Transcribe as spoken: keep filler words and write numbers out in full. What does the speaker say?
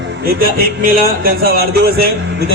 येत्या एक मेला त्यांचा वाढदिवस आहे. मी.